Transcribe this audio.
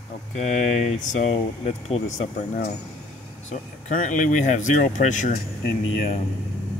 Okay, so let's pull this up right now. So currently we have zero pressure in the